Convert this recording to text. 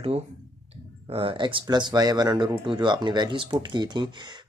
To x plus y over under root 2 जो आपने values put की थी।